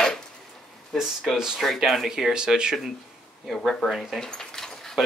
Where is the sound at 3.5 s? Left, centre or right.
Centre.